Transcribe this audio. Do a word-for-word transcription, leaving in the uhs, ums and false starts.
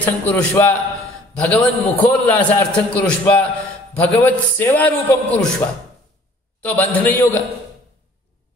कुरुष्व, भगवन् मुखोल्लासार्थं कुरुष्व, भगवत् सेवारूपं कुरुष्व, तो बंध नहीं होगा।